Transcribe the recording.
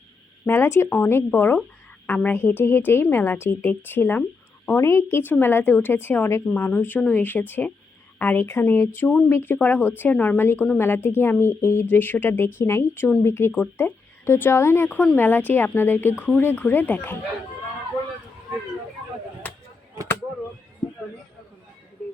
মেলাটি অনেক বড়, আমরা হেঁটে হেঁটেই মেলাটি দেখছিলাম। অনেক কিছু মেলাতে উঠেছে, অনেক মানুষজনও এসেছে। আর এখানে চুন বিক্রি করা হচ্ছে। নর্মালি কোনো মেলাতে গিয়ে আমি এই দৃশ্যটা দেখি নাই চুন বিক্রি করতে। তো চলেন এখন মেলাটি আপনাদেরকে ঘুরে ঘুরে দেখাই।